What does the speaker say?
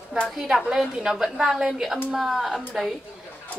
Và khi đọc lên thì nó vẫn vang lên cái âm đấy.